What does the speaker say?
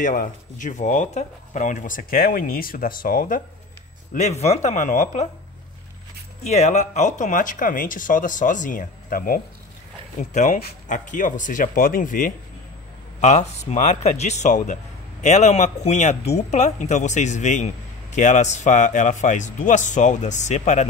Ela de volta para onde você quer o início da solda, levanta a manopla e ela automaticamente solda sozinha, tá bom? Então, aqui, ó, vocês já podem ver as marcas de solda. Ela é uma cunha dupla, então vocês veem que ela faz duas soldas separadas.